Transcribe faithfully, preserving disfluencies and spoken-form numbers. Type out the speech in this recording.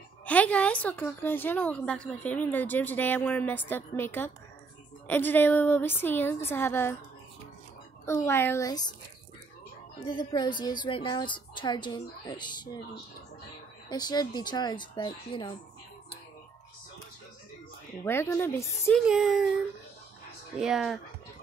Hey guys, welcome back to my channel. Welcome back to my family in the gym. Today I'm wearing messed up makeup, and today we will be singing because I have a, a wireless that the pros use. Right now it's charging. It should it should be charged, but you know, we're gonna be singing. Yeah.